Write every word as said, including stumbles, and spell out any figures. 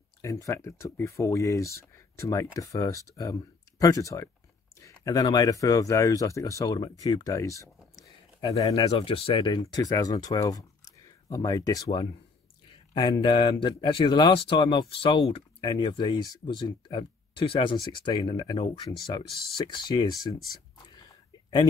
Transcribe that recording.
In fact, it took me four years to make the first um, prototype. And then I made a few of those. I think I sold them at Cube Days. And then, as I've just said, in two thousand twelve, I made this one. And um, the, actually, the last time I've sold any of these was in uh, two thousand sixteen in an auction. So it's six years since any.